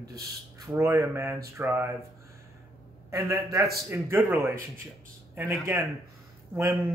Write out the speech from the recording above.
Destroy a man's drive. And that's in good relationships. And again, when